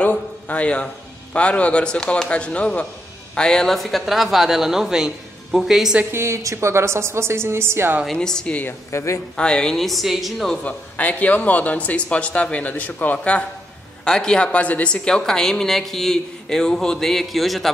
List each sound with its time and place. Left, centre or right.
0.0 s a sound: centre
1.3 s speech: centre
6.1 s a woman's voice: right
8.1 s speech: centre
8.9 s speech: left
9.4 s speech: centre
10.5 s speech: centre